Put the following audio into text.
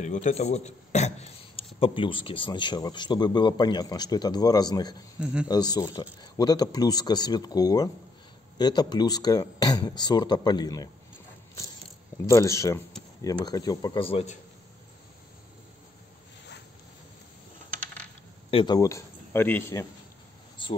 Вот это вот по плюске сначала, чтобы было понятно, что это два разных сорта. Вот это плюска Цветкова, это плюска сорта Полины. Дальше я бы хотел показать. Это вот орехи.